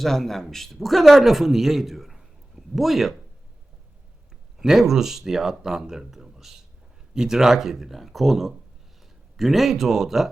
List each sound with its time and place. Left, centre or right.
0.0 s speech: centre
4.5 s speech: centre